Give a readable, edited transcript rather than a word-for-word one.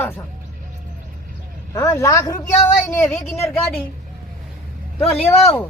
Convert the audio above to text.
હા, લાખ રૂપિયા હોય ને વેગનર ગાડી તો લેવા આવો.